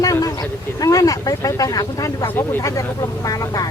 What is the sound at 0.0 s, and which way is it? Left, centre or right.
Speech, left.